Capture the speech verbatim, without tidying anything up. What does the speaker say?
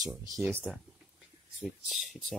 So here's the switch. It's